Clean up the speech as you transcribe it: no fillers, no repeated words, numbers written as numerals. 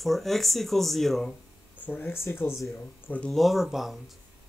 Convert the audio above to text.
For x equals 0, for the lower bound,